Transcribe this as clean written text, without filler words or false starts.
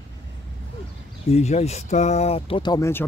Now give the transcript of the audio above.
E já está totalmente